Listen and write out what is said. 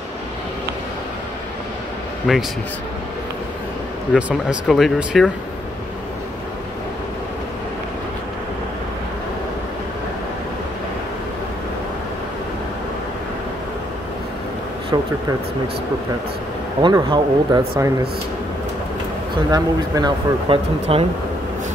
Macy's. We got some escalators here. Shelter Pets, Macy's for Pets. I wonder how old that sign is. So that movie's been out for quite some time.